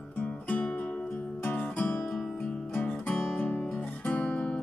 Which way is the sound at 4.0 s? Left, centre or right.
Left.